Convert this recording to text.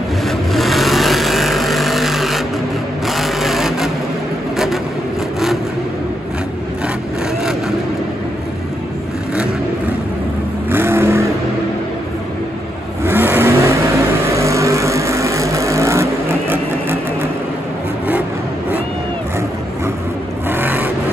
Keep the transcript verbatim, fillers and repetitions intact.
(no speech)